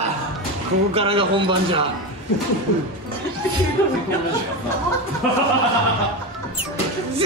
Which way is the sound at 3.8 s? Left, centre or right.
Centre.